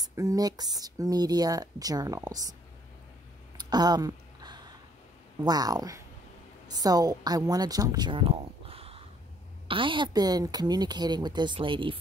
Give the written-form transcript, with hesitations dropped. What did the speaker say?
Mixed media journals. Wow. So I want a junk journal. I have been communicating with this lady.